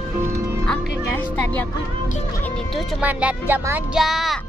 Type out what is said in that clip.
Oke guys, tadi aku gini ini tuh cuma lihat jam aja.